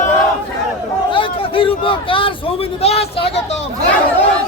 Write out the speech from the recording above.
রূপকার সৌমেন্দু দাস স্বাগতম।